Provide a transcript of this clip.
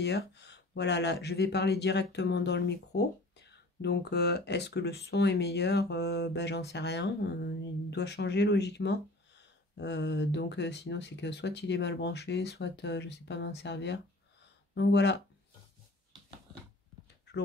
Meilleur. Voilà, là, je vais parler directement dans le micro. Donc, est-ce que le son est meilleur? Ben, j'en sais rien. Il doit changer logiquement. Donc, sinon, c'est que soit il est mal branché, soit je sais pas m'en servir. Donc voilà. Je le